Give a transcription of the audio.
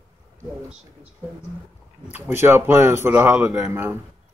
Yo, that shit gets crazy. What's y'all plans for the holiday, man?